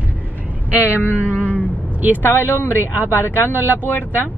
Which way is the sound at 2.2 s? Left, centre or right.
Left.